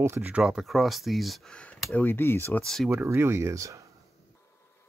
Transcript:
Voltage drop across these LEDs. Let's see what it really is.